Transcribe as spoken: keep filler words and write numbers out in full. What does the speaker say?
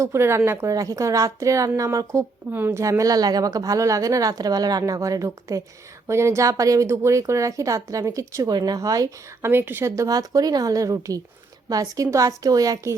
দুপুরে রান্না করে রাখি, কারণ রাত্রে রান্না আমার খুব ঝামেলা লাগে, আমাকে ভালো লাগে না রাত্রেবেলা রান্নাঘরে ঢুকতে। ওই জন্য যা পারি আমি দুপুরেই করে রাখি, রাত্রে আমি কিচ্ছু করি না। হয় আমি একটু সেদ্ধ ভাত করি, না হলে রুটি, বাস। কিন্তু আজকে ওই একই।